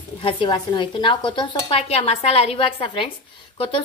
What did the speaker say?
ಹಸಿ ವಾಸನೆ ಹೋಯ್ತು. ನಾವು ಕೊತ್ತಂಬರಿ ಸೊಪ್ಪು ಹಾಕಿ ಆ ಮಸಾಲೆ ಅರಿವಾಗ ಸಹ ಫ್ರೆಂಡ್ಸ್ ಕೊತ್ತಂಬರಿ.